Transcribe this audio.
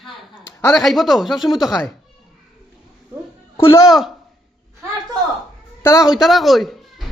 আরে খাইব তো, সবসময় তো খায়। খুলো। তারা কই, তারা কই?